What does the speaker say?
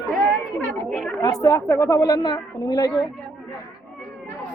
আস্তে আস্তে কথা বলেন না, উনি মিলাইবো।